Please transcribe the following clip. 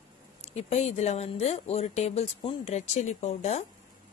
இப்போ இதில் வந்து 1 table spoon red chilli powder.